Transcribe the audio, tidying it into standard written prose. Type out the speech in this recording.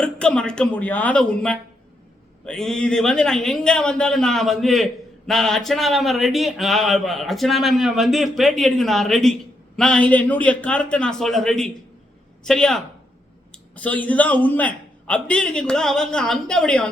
மறுக்க முடியாத உண்மை. இது வந்து நான் எங்கே வந்தாலும் நான் Archana ma'am ready, Archana ma'am வந்து பேட்டி எடுக்க நான் ரெடி, நான் இதை என்னுடைய கருத்தை நான் சொல்ல ரெடி, சரியா? ஸோ இதுதான் உண்மை. அப்படி இருக்கக்குள்ள அவங்க அந்த விடயம்.